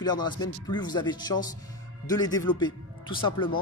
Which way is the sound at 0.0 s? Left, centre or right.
Centre.